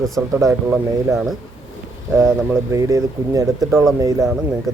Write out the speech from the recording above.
Resulted ആയിട്ടുള്ള മെയിലാണ്. നമ്മൾ breed ചെയ്ത് കുഞ്ഞെടുത്തിട്ടുള്ള മെയിലാണ്. നിങ്ങൾക്ക്.